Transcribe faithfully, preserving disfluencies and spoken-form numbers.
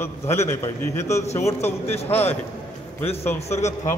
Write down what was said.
झाले नाही पाहिजे. हे तर शेवटचा उद्देश हा आहे, म्हणजे संसर्ग थांब.